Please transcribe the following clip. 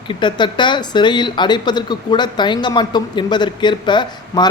கிட்டத்தட்ட சிறையில் அடைப்பதற்கு கூட தயங்க மாட்டோம் என்பதற்கேற்ப.